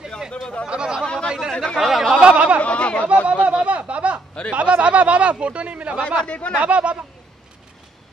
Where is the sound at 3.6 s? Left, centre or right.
Right.